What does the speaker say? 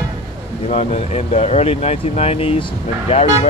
You know, in the early 1990s, when Gary